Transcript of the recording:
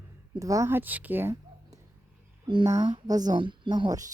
Два гачки на вазон, на горщик.